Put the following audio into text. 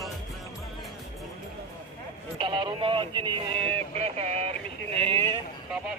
Tala room o chini pressure machine ni cover.